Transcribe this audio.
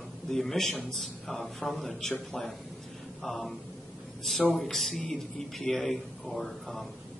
The emissions from the chip plant so exceed EPA or